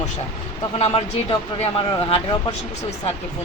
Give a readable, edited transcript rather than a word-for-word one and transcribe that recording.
সমস্যা। তখন আমার যে ডক্টরে আমার হার্টের অপারেশন করছে ওই স্যারকে ফোন।